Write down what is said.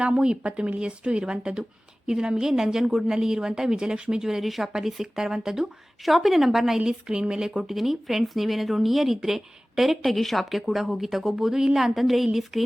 Gram 20 ಮಿಲಿಯಷ್ಟು ಇರುವಂಥದ್ದು. ಇದು ನಮಗೆ ನಂಜನಗೂಡಿನಲ್ಲಿ ಇರುವಂಥ ವಿಜಯಲಕ್ಷ್ಮಿ ಜ್ಯುವೆಲರಿ ಶಾಪಲ್ಲಿ ಸಿಗ್ತಾ ಇರುವಂಥದ್ದು. ಶಾಪಿನ ನಂಬರ್ನ ಇಲ್ಲಿ ಸ್ಕ್ರೀನ್ ಮೇಲೆ ಕೊಟ್ಟಿದ್ದೀನಿ. ಫ್ರೆಂಡ್ಸ್, ನೀವೇನಾದರೂ ನಿಯರ್ ಇದ್ದರೆ ಡೈರೆಕ್ಟಾಗಿ ಶಾಪ್ಗೆ ಕೂಡ ಹೋಗಿ ತಗೋಬೋದು. ಇಲ್ಲ ಅಂತಂದರೆ ಇಲ್ಲಿ ಸ್ಕ್ರೀನ್.